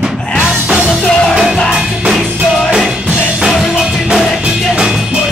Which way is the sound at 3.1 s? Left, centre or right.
Right.